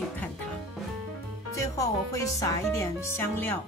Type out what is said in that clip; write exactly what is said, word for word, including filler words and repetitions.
看它。最后我会撒一点香料。